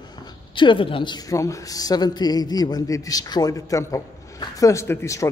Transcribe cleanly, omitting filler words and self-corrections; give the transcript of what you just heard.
Two evidence from 70 AD when they destroyed the temple. First, they destroyed